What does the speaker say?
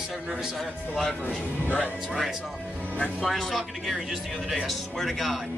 Seven Riverside, that's the live version. Right, it's a great song. And finally, I was talking to Gary just the other day. I swear to God,